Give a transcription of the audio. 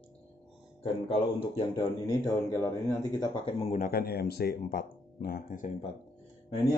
Dan kalau untuk yang daun ini, daun kelor ini nanti kita pakai menggunakan EMC 4. Nah, EMC 4. Nah, ini